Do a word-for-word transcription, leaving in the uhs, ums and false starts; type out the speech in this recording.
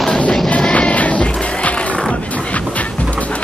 Shake that ass, shake that ass for me, sexy.